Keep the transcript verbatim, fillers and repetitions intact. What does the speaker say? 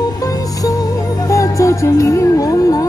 分數，不再像以往那。